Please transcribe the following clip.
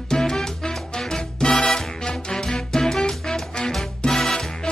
(no speech)